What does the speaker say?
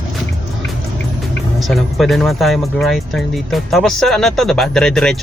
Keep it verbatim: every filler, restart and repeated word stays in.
Uh, so, alam ko pwede naman tayo mag right turn dito. Tapos sir, ano to, diba? Dire-diretso.